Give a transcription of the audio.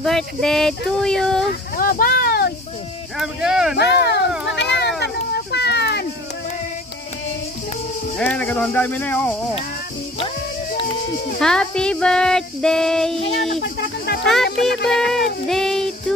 Birthday to you. Oh, boys! Boys! Makaya, tanong pan. Eh, nagkatuhan dami na, oh. Happy birthday. Happy birthday to